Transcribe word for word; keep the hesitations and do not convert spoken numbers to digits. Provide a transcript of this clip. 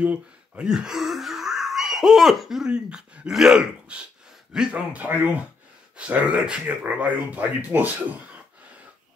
Pani Scheuring Wielgus. Witam panią serdecznie, prowadzią pani poseł.